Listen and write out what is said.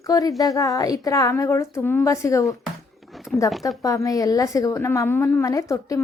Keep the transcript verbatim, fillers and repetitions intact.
ಚಿಕ್ಕವರಿದ್ದಾಗ ಈ ಥರ ಆಮೆಗಳು ತುಂಬ ಸಿಗವು, ದಪ್ಪ ದಪ್ಪ ಆಮೆ ಎಲ್ಲ ಸಿಗವು. ನಮ್ಮ ಅಮ್ಮನ ಮನೆ ತೊಟ್ಟಿ.